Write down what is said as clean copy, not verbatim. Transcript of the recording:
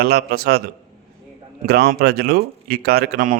గల్లా ప్రసాద్, గ్రామ ప్రజలు ఈ కార్యక్రమం.